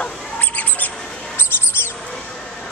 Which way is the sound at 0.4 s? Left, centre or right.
Left.